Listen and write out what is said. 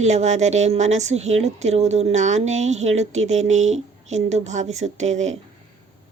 ಇಲ್ಲವಾದರೆ ಮನಸ್ಸು ಹೇಳುತ್ತಿರುವುದು ನಾನೇ ಹೇಳುತ್ತಿದ್ದೇನೆ ಎಂದು ಭಾವಿಸುತ್ತೇವೆ.